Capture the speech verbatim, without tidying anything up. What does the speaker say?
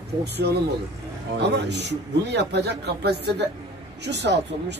Fonksiyonum olur. Ama Aynen öyle. şu, bunu yapacak kapasitede şu saat olmuş.